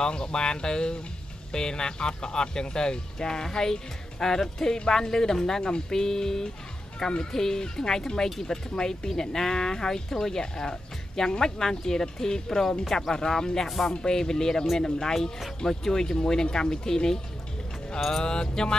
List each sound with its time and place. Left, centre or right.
0.0 s speech: left
18.2 s speech: centre